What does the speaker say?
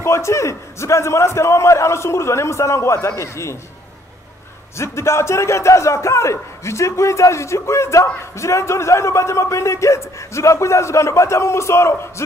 Chii? Zvikanzi mwanasikana waMwari anoshungurudzwa nemusana nguva dzake zhinji. Tikacherekedza zvakare, zvichikwidza, zvichikwidza, zvirenjoni zvaindobata mapendekete, zvikakwidza zvikandobata mumusoro.